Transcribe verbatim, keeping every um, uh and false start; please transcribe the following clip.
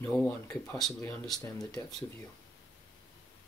No one could possibly understand the depths of you.